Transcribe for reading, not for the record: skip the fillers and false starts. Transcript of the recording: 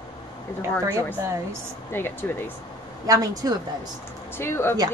It's a hard choice. Three of those. No, you got two of these. Yeah, I mean two of those. Two of